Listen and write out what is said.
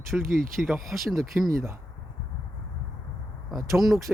줄기 길이가 훨씬 더 깁니다. 적록색.